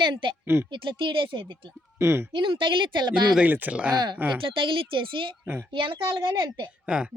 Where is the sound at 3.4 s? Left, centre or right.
Centre.